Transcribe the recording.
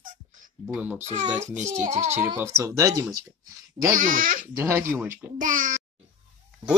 Будем обсуждать вместе этих череповцов. Да, Димочка? Да, Димочка? Да, Димочка? Да.